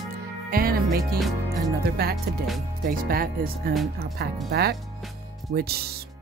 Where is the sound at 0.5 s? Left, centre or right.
Right.